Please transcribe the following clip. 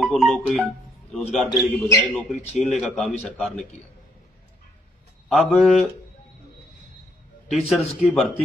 को नौकरी रोजगार देने की बजाय नौकरी छीनने का काम ही सरकार ने किया। अब टीचर्स की भर्ती।